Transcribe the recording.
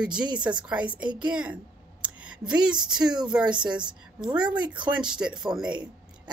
Jesus Christ again. These two verses really clinched it for me.